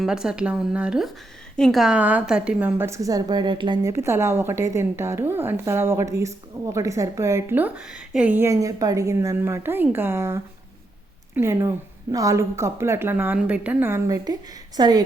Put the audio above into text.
Members అట్లా ఉన్నారు. ఇంకా 30 మెంబర్స్కి సరిపోయేటట్లు అని చెప్పి తలా ఒకటే తింటారు. అంటే తలా ఒకటి ఒకటి సరిపోయేట్లు వెయ్యి అని చెప్పి అడిగిందనమాట. ఇంకా నేను 4 కప్పులు అట్లా నానబెట్టాను. నానబెట్టి సరే.